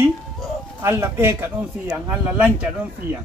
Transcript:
Allah ɓeeka ɗon fii an, Allah lanca ɗon fii an.